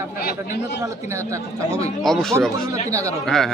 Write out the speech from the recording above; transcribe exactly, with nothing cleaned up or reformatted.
আপনার ওটা নিম্নতম হলে তিন হাজার টাকা খরচা হবেই। কম করে অবশ্যই, অবশ্যই। হলে তিন হাজার হবে। হ্যাঁ।